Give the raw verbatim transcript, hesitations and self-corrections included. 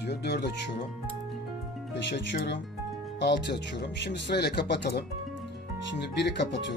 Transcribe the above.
dört açıyorum. beş açıyorum. altı açıyorum. Şimdi sırayla kapatalım. Şimdi biri kapatıyorum.